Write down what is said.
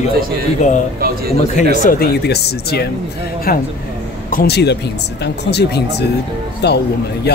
有一个我们可以设定一个时间和空气的品质，当空气品质到我们要。